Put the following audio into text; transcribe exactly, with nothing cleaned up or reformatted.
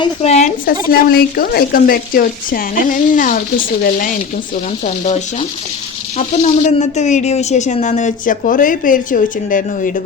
Hi friends, അസ്സലാമു അലൈക്കും. Welcome back to our channel. എല്ലാവർക്കും സുഖമല്ല? എനിക്കും സുഖം, സന്തോഷം. അപ്പം നമ്മുടെ ഇന്നത്തെ വീഡിയോ വിശേഷം എന്താണെന്ന് വെച്ചാൽ, കുറേ പേര് ചോദിച്ചിട്ടുണ്ടായിരുന്നു വീട്.